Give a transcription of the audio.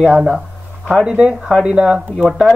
ಹಾಡಿದೆ. ಹಾಡಿನ ಒಟ್ಟಾರೆ.